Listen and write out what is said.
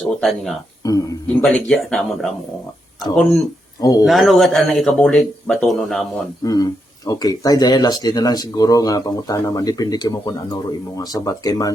Utan nga ginbaligya namon ra amo. Kon nano gat anang ikabulig, batunon namon. Okay. Tay, daya lastly na lang siguro nga pangutana man, depende kimo kon ano ro imo nga sabat kay man.